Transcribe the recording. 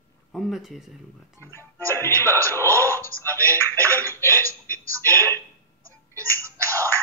엄마 뒤에서 하는 것 같은데. 자, 비빔밥으로 저 사람의 발견 주목해 주시길 부탁드리겠습니다.